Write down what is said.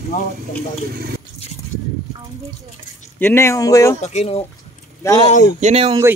Yun na yung unggoy oh. Kakino. Yun na yung unggoy.